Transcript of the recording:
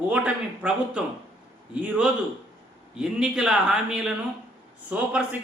కూటమి ప్రభుత్వం ఈరోజు ఎన్నికల హామీలను సూపర్ 6.